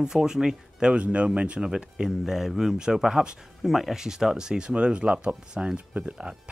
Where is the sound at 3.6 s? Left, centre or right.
Centre.